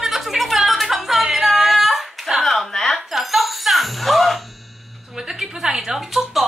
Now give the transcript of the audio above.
중국 멤버들 감사합니다. 저는 없나요? 자, 떡상. 정말 뜻깊은 상이죠. 미쳤다.